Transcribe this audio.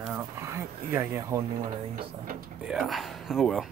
You gotta get a whole new one of these though. Yeah. Oh well.